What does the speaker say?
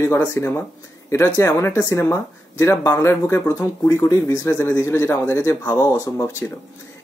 করা সিনেমা। এটা হচ্ছে এমন একটা সিনেমা যেটা বাংলার বুকে প্রথম 20 কোটির বিজনেস এনে দিয়েছিল, যেটা আমাদের কাছে ভাবাও অসম্ভব ছিল।